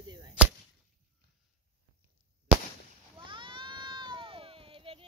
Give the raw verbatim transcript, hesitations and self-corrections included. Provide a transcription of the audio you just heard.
देव आहे.